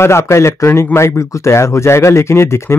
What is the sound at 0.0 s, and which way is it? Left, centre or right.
Speech, left.